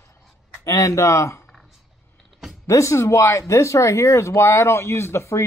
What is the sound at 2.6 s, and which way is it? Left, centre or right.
Speech, left.